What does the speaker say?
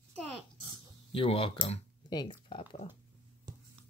Thanks. You're welcome. Thanks, Papa.